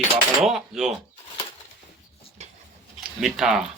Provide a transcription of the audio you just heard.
પાપડ હો, જો મીઠા.